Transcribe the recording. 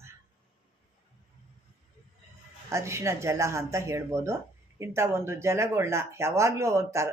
ಅರಿಶಿಣ ಜಲ ಅಂತ ಹೇಳ್ಬೋದು. ಇಂಥ ಒಂದು ಜಲಗಳನ್ನ ಯಾವಾಗಲೂ ಅವಾಗ.